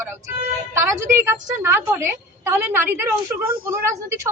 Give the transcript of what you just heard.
করা উচিত। তারা যদি এই কাজটা না করে, তাহলে নারীদের অংশগ্রহণ কোনো রাজনৈতিক।